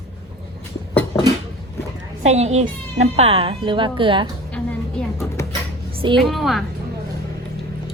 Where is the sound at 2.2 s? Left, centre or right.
Right.